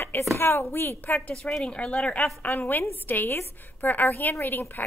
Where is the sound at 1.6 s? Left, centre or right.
Centre.